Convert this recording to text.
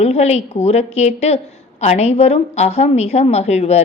பொருள்களைக் கூறக் கேட்டு அனைவரும் அகம் மிக மகிழ்வர்.